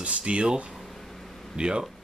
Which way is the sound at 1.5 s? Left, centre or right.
Right.